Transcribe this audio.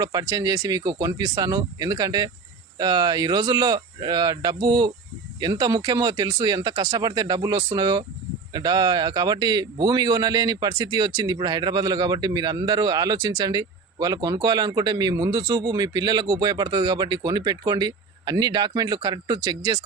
పరిచయం చేసి మీకు కొనిపిస్తాను. ఎందుకంటే ఈ రోజుల్లో డబ్బు ఎంత ముఖ్యమో తెలుసు, ఎంత కష్టపడితే డబ్బులు వస్తున్నాయో. కాబట్టి భూమి కొనలేని పరిస్థితి వచ్చింది ఇప్పుడు హైదరాబాద్లో. కాబట్టి మీరు అందరూ ఆలోచించండి. వాళ్ళు కొనుక్కోవాలనుకుంటే మీ ముందు చూపు మీ పిల్లలకు ఉపయోగపడుతుంది కాబట్టి కొని పెట్టుకోండి. అన్ని డాక్యుమెంట్లు కరెక్ట్ చెక్ చేసుకో.